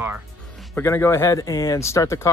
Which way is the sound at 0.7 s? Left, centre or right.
Centre.